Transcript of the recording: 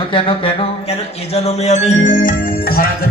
কেন কেন? কেন এ জন্মে আমি ধরা।